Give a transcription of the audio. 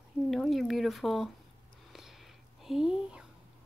You know you're beautiful. Hey?